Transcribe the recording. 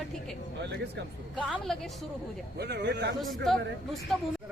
ठीक आहे. लगेच काम सुरू. काम लगेच सुरू होऊ द्या. नुसतं नुसतं भूमी.